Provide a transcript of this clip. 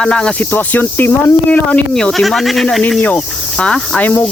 Ana nga sitwasyon, timan na ninyo, timan na ninyo. Ha? Ay mo.